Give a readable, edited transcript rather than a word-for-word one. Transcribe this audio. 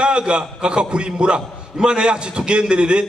Kaga kakakurimbura. Imana yacu itugenderere.